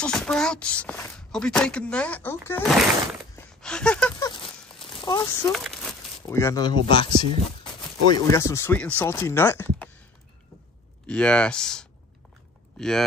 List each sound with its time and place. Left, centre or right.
0.0 s speech: centre
3.6 s a sound: centre
4.3 s a sound: centre
5.0 s speech: centre
5.5 s crumpling: centre
6.3 s speech: centre
8.1 s speech: centre
11.1 s speech: centre